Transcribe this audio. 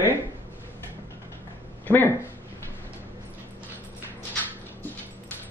Come here.